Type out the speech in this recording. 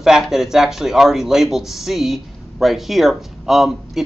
Fact that it's actually already labeled C right here, it